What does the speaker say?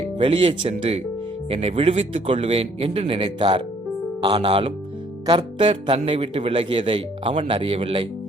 வெளியே சென்று என்னை விடுவித்துக் கொள்வேன் என்று நினைத்தார். ஆனாலும் கர்த்தர் தன்னை விட்டு விலகியதை அவன் அறியவில்லை.